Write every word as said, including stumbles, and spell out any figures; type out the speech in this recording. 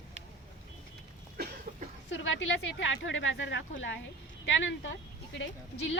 सुरुवातीलाच येथे आठवडे बाजार दाखवला आहे. त्यानंतर इकडे जिल्हा.